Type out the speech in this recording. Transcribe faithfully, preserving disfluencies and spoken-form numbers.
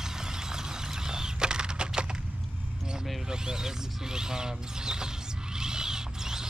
I made it up that every single time.